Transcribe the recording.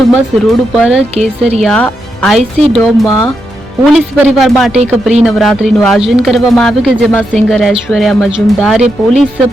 Dumas road ઉપર કેસરિયા IC ડોમમાં police પરિવાર માટે એક પ્રી નવરાત્રીનું આયોજન કરવામાં આવ્યું કે જેમાં સિંગર ઐશ્વર્યા મજુમદારે પોલીસ.